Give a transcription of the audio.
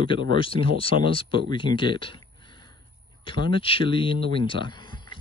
We'll get the roasting hot summers, but we can get kind of chilly in the winter.